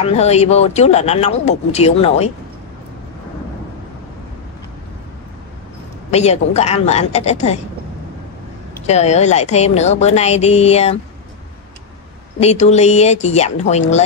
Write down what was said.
Ăn hơi vô chút là nó nóng bụng chịu không nổi. Bây giờ cũng có ăn mà ăn ít ít thôi. Trời ơi lại thêm nữa, bữa nay đi Tuli chị dặn Huỳnh.